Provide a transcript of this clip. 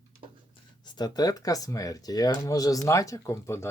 Статетка смерті. Я, може, з натяком подати?